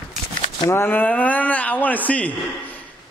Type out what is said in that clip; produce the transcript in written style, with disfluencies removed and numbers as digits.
No, I want to see.